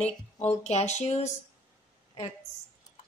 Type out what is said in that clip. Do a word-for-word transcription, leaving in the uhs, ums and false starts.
All cashews. It's.